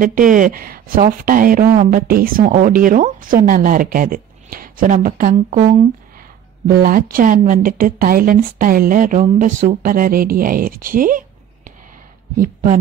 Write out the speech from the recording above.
வந்துட்டு சாஃப்டாயிரும், ரொம்ப டேஸ்ட்டும் ஓடிரும். ஸோ நல்லா இருக்காது. ஸோ நம்ம கங்கோங் பிலாச்சான் வந்துட்டு தாய்லாந்து ஸ்டைலில் ரொம்ப சூப்பராக ரெடி ஆயிடுச்சு. இப்போ.